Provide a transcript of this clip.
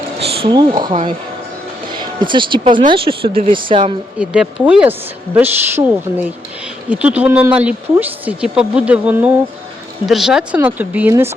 Слухай. І це ж, типа, знаєш, ось дивися, іде пояс безшовний. І тут воно на ліпучці, типа, буде воно держатися на тобі і не.